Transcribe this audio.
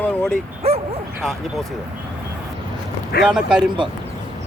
ഓടി. ആ, ഇനി പോസ് ചെയ്തോ. ഇതാണ് കരിമ്പ്.